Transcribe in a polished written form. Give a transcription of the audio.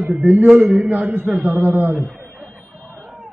ఢిల్లీ వాళ్ళు వీడిని ఆడిస్తున్నారు దడదడ అని.